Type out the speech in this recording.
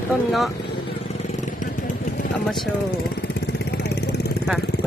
ต้นเงาะ เอามาโชว์ ค่ะ.